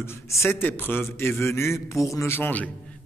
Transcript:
Cette épreuve est venue pour nous changer.